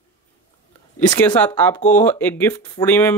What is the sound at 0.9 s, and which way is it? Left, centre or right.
Speech, centre.